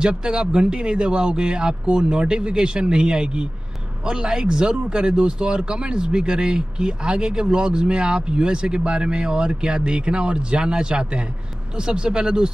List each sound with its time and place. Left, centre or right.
0.0 s speech: right